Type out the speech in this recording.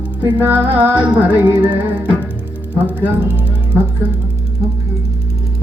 பின்னால் மறைகிற பக்கம் பக்கம் பக்கம்.